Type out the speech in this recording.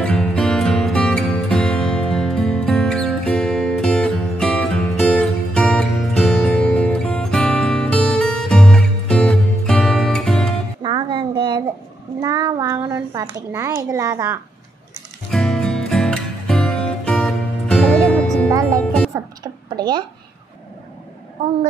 நாங்கள் அங்கே எது நான் வாங்கணும்னு பார்த்தீங்கன்னா இதில் தான். இந்த வீடியோ பிடிச்சிருந்தா like and subscribe பண்ணுங்கள். உங்கள்.